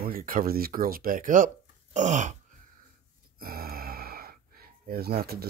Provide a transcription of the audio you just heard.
We could cover these grills back up. Oh. As not to